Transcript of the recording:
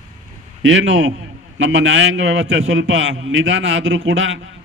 ಏನು ನಮ್ಮ ನ್ಯಾಯಾಂಗ ವ್ಯವಸ್ಥೆ ಸ್ವಲ್ಪ ನಿಧಾನ ಆದರೂ ಕೂಡ.